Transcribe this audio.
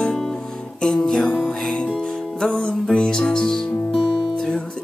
In your hand, though the breezes through the